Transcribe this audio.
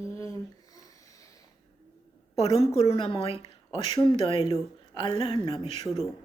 পরম করুণাময় অসীম দয়ালু আল্লাহর নামে শুরু।